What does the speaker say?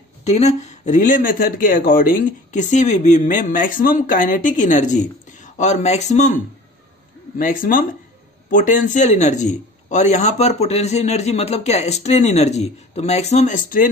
ठीक है ना। रिले मेथड के अकॉर्डिंग किसी भी बीम में maximum kinetic energy और maximum potential energy, और यहां पर पोटेंशियल एनर्जी मतलब क्या है, स्ट्रेन एनर्जी, तो मैक्सिमम स्ट्रेन।